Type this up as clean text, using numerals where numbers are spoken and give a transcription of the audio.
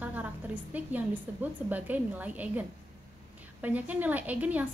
Karakteristik yang disebut sebagai nilai eigen. Banyaknya nilai eigen yang